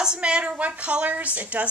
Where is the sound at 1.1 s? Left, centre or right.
Right.